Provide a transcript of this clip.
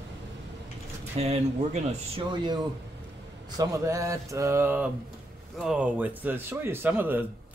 And we're going to show you some of that, show you some of the